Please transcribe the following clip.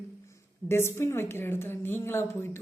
Dustbin வைக்கிற இடத்துல நீங்களாக போயிட்டு.